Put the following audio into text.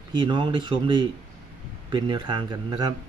พี่น้องได้ชมได้ เป็นแนวทางกันนะครับ